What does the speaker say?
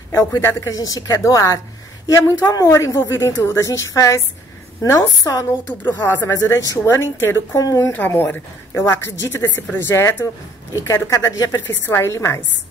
É o cuidado que a gente quer doar. E é muito amor envolvido em tudo. A gente faz não só no Outubro Rosa, mas durante o ano inteiro com muito amor. Eu acredito nesse projeto e quero cada dia aperfeiçoar ele mais.